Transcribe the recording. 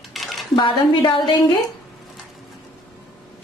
बादाम भी डाल देंगे।